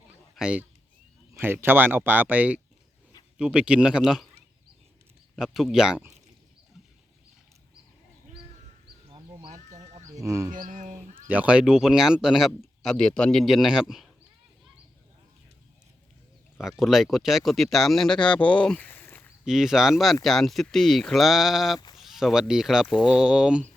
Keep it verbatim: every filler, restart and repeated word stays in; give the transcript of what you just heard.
ให้ ให้ชาวบ้านเอาปลาไป อยู่ไปกินนะครับเนาะ รับทุกอย่าง อืม เดี๋ยวคอยดูผลงานตอนนะครับ อัปเดตตอนเย็นๆนะครับ ฝากกดไลค์กดแชร์กดติดตามนะครับผม อีสานบ้านจานซิตี้ครับ สวัสดีครับผม